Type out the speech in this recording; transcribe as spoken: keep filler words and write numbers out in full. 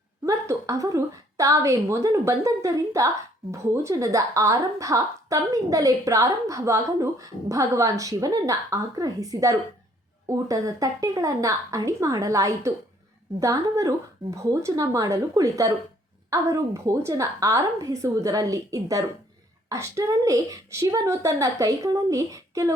ಮತ್ತು ಅವರು ತಾವೇ ಮೊದಲು ಬಂದದ್ದರಿಂದ ಭೋಜನದ ಆರಂಭ ತಮ್ಮಿಂದಲೇ ಪ್ರಾರಂಭವಾಗಲು ಭಗವಾನ್ ಶಿವನನ್ನ ಆಗ್ರಹಿಸಿದರು. ಊಟದ ತಟ್ಟೆಗಳನ್ನು ಅಣಿ ಮಾಡಲಾಯಿತು. ದಾನವರು ಭೋಜನ ಮಾಡಲು ಕುಳಿತರು. ಅವರು ಭೋಜನ ಆರಂಭಿಸುವುದರಲ್ಲಿ ಇದ್ದರು. ಅಷ್ಟರಲ್ಲೇ ಶಿವನು ತನ್ನ ಕೈಗಳಲ್ಲಿ ಕೆಲವು.